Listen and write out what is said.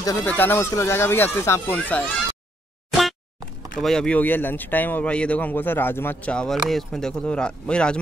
जब पहचाना मुश्किल हो जाएगा भाई असली सांप कौन सा है। तो भाई अभी हो गया लंच टाइम और भाई ये देखो हमको सर राजमा चावल है, इसमें देखो तो भाई राजमा।